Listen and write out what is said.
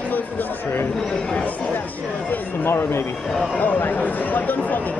Know if you're gonna see that show again. Tomorrow maybe. All right. But don't forget.